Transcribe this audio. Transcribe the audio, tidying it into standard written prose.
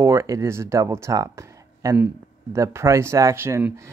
It is a double top. And the price action